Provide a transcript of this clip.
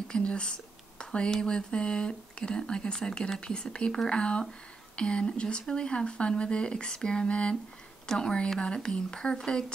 You can just play with it, get it, like I said, get a piece of paper out and just really have fun with it, experiment. Don't worry about it being perfect.